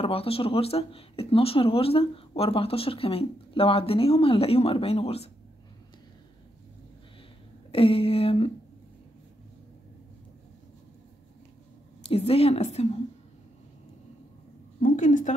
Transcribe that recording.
14 غرزة، 12 غرزة، و14 كمان. لو عديناهم هنلاقيهم 40 غرزة. إزاي هنقسمهم؟ ممكن نستخدم.